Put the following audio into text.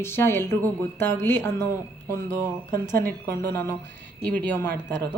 ವಿಷಯ ಎಲ್ರಿಗೂ ಗೊತ್ತಾಗಲಿ ಅನ್ನೋ ಒಂದು ಕನ್ಸರ್ನ್ ಇಟ್ಕೊಂಡು ನಾನು ಈ ವಿಡಿಯೋ ಮಾಡ್ತಾ ಇರೋದು.